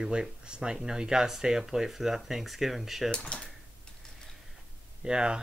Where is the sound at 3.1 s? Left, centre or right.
Centre.